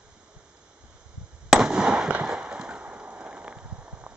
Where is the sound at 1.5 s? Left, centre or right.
Centre.